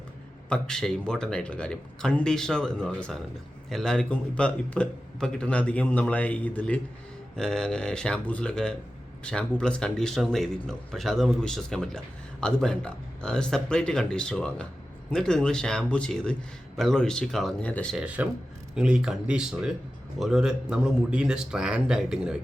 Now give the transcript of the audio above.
പക്ഷേ ഇമ്പോർട്ടന്റ് ആയിട്ടുള്ള കാര്യം, കണ്ടീഷണർ എന്ന് പറയുന്ന സാധനമുണ്ട്. എല്ലാവർക്കും ഇപ്പം കിട്ടുന്ന അധികം നമ്മളെ ഈ ഇതിൽ ഷാമ്പൂസിലൊക്കെ shampoo plus conditioner എന്ന് എഴുതിയിട്ടുണ്ടാവും. പക്ഷേ അത് നമുക്ക് വിശ്വസിക്കാൻ പറ്റില്ല. അത് വേണ്ട, അത് സെപ്പറേറ്റ് കണ്ടീഷണർ വാങ്ങുക. എന്നിട്ട് നിങ്ങൾ ഷാമ്പു ചെയ്ത് വെള്ളമൊഴിച്ച് കളഞ്ഞതിന്റെ ശേഷം നിങ്ങൾ ഈ കണ്ടീഷണർ ഓരോരോ നമ്മൾ മുടീന്റെ സ്ട്രാൻഡായിട്ട് ഇങ്ങനെ വെക്കുക.